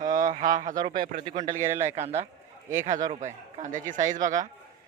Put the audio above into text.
हा 1000 रुपये प्रति क्विंटल गेलेला आहे कांदा, 1000 रुपये. कांद्याची साईज बघा.